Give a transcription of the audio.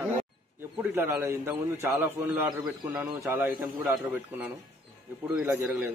ఎప్పుడు ఇట్లా రాలేదు. ఇంతకుముందు చాలా ఫోన్లు ఆర్డర్ పెట్టుకున్నాను, చాలా ఐటమ్స్ కూడా ఆర్డర్ పెట్టుకున్నాను, ఎప్పుడు ఇలా జరగలేదు.